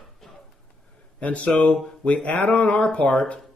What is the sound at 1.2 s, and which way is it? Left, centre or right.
Speech, left.